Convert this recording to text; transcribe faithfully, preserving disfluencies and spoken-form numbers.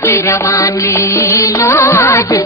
की रवानी, लो आज।